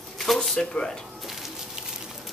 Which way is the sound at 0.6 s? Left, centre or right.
Centre.